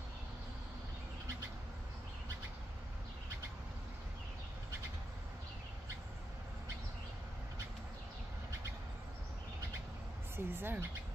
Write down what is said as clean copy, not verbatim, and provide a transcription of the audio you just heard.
Caesar.